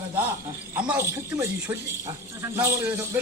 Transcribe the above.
அம்மாவுக்கு புத்திமதி சொல்லி நான் உனக்கு.